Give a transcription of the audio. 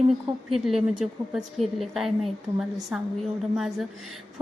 मी खूप फिरले, म्हणजे खूपच फिरले. काय माहीत तुम्हाला सांगू, एवढं माझं.